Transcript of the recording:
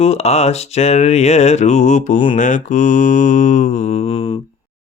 ఆశ్చర్య రూపునకు.